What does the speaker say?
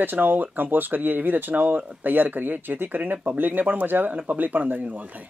રચનાઓ કમ્પોઝ કરીએ, એવી રચનાઓ તૈયાર કરીએ જેથી કરીને પબ્લિકને પણ મજા આવે અને પબ્લિક પણ અંદર ઇન્વોલ્વ થાય.